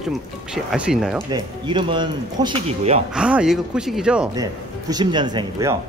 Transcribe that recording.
좀 혹시 알 수 있나요? 네, 이름은 코식이고요. 아, 얘가 코식이죠? 네, 90년생이고요.